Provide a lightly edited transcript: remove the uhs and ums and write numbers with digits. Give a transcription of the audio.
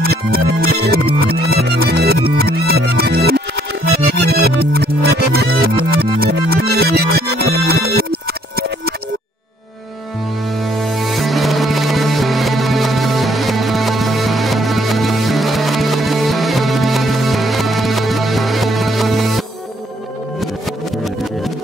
(no speech)